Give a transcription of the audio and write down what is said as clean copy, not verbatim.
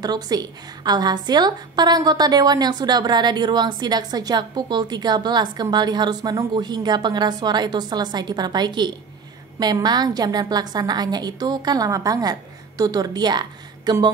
Interupsi. Alhasil, para anggota dewan yang sudah berada di ruang sidang sejak pukul 13 kembali harus menunggu hingga pengeras suara itu selesai diperbaiki. Memang jam dan pelaksanaannya itu kan lama banget, tutur dia. Gembong.